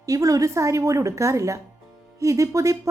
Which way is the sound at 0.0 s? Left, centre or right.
Right.